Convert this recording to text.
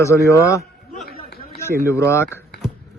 Kazanıyor. Şimdi Burak.